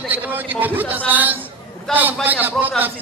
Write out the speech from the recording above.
Technology, computer science, ukitaka kufanya programs.